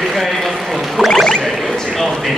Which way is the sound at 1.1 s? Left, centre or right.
Centre.